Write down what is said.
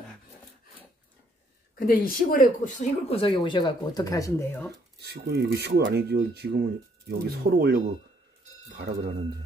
근데 이 시골 구석에 오셔갖고 어떻게 하신대요? 시골, 이거 시골 아니죠. 지금은 여기 서로 오려고 발악을 하는데.